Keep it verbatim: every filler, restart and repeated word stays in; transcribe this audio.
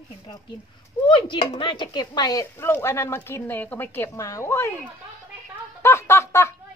เห็นเรากินอุ้ยจินน่าจะเก็บใบลูกอันนั้นมากินเลยก็ไม่เก็บมาโอ้ย ต่อต่อต่อ